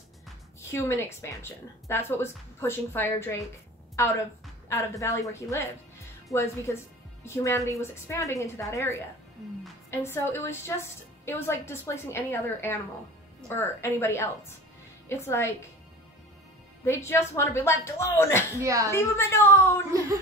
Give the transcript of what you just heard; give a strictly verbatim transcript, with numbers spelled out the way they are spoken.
Human expansion. That's what was pushing Firedrake out of out of the valley where he lived, was because humanity was expanding into that area. Mm. And so it was just, it was like displacing any other animal or anybody else. It's like, they just want to be left alone. Yeah. Leave them alone.